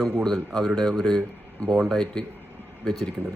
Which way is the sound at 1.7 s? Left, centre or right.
Centre.